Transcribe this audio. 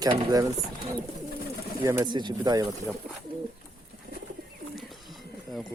Kendileriniz yemesi için bir daha yem atacağım.